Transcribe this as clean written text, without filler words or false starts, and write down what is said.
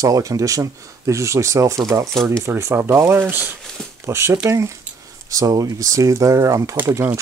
Solid condition. These usually sell for about $30, $35 plus shipping. So you can see there, I'm probably going to